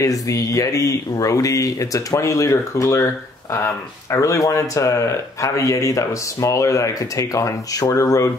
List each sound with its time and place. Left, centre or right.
0.0 s speech: left